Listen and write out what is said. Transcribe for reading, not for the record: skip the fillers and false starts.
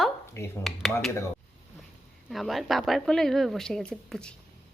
এই শোনো, মা দিয়ে দেখাও। আবার পাপার কোলে ওইভাবে বসে গেছে পুচি।